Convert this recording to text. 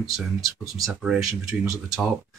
And to put some separation between us at the top.